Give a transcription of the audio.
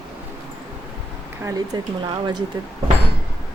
खालीच आहेत, मला आवाज येतात.